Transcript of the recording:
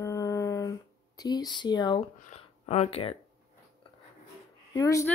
TCL. Okay. Here's the